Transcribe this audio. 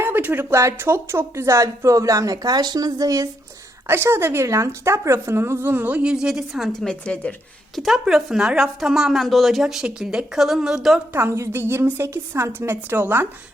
Merhaba çocuklar, çok çok güzel bir problemle karşınızdayız. Aşağıda verilen kitap rafının uzunluğu 107 santimetredir. Kitap rafına raf tamamen dolacak şekilde kalınlığı 4 tam %28 santimetre olan